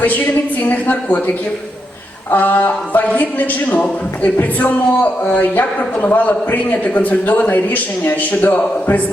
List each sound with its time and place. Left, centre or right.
0.6 s a man's voice: left
2.3 s a man's voice: left